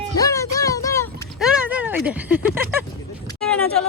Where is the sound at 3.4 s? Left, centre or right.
Centre.